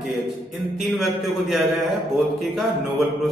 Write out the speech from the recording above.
Gauge, इन तीन व्यक्तियों को दिया गया है भौतिकी का नोबेल।